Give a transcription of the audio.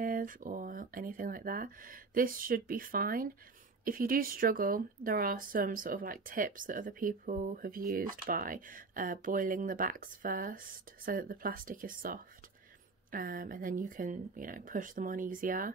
Or anything like that. This should be fine. If you do struggle, there are some sort of like tips that other people have used by boiling the backs first so that the plastic is soft, and then you can, you know, push them on easier.